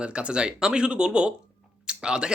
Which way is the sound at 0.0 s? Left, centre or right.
Right.